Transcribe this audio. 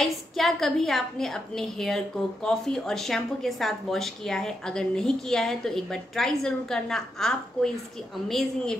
Guys, क्या कभी आपने अपने हेयर को कॉफ़ी और शैम्पू के साथ वॉश किया है? अगर नहीं किया है तो एक बार ट्राई ज़रूर करना, आपको इसकी अमेजिंग।